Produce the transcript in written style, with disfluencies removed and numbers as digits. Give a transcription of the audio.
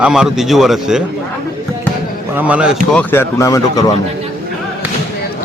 આ મારું ત્રીજું વર્ષ છે, પણ મને શોખ છે આ ટુર્નામેન્ટો કરવાનો.